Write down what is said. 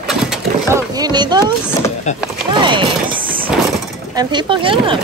Oh, you need those? Yeah. Nice. And people get them.